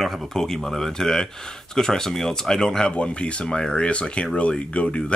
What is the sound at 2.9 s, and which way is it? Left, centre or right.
Speech, left.